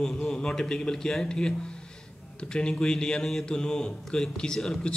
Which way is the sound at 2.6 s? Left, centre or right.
Centre.